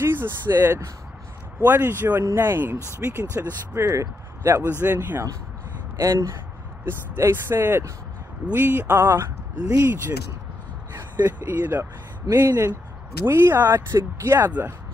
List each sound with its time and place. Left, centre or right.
0.0 s speech: right
5.9 s speech: right
11.0 s speech: right